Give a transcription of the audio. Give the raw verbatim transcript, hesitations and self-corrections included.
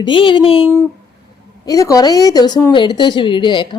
Good evening. ഇത് കുറേ ദിവസം മുമ്പ് എടുത്തു വെച്ച വീഡിയോ.